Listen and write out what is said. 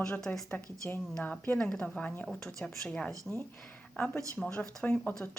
Może to jest taki dzień na pielęgnowanie uczucia przyjaźni, a być może w Twoim otoczeniu.